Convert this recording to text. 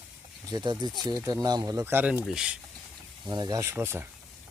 যেটা দিচ্ছি এটার নাম হলো কারেন্ট বিষ, মানে ঘাস পচা।